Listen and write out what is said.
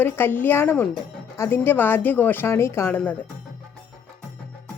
ഒരു കല്യാണമുണ്ട്. അതിന്റെ വാദ്യഘോഷമാണ് ഈ കാണുന്നത്.